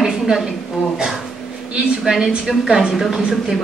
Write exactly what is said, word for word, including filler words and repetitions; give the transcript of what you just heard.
생각했고 이 주관은 지금까지도 계속되고.